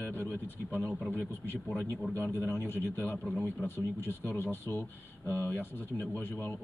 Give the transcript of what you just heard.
Beru etický panel opravdu jako spíše poradní orgán generálního ředitele a programových pracovníků Českého rozhlasu. Já jsem zatím neuvažoval.